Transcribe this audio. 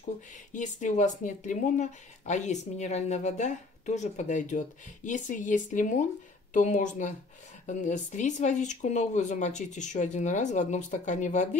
Если у вас нет лимона, а есть минеральная вода, тоже подойдет. Если есть лимон, то можно слить водичку новую, замочить еще один раз в одном стакане воды.